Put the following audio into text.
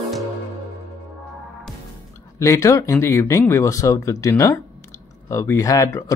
Later in the evening, we were served with dinner. We had